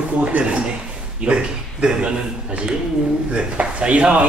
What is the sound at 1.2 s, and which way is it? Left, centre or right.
A man's voice, right.